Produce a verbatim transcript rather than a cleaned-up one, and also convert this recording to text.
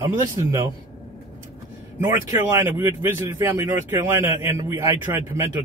I'm listening, though. North Carolina. We visited family in North Carolina, and we I tried pimento.